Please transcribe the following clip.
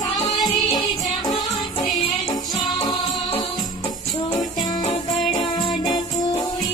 सारे जहां से अच्छा, छोटा बड़ा न कोई।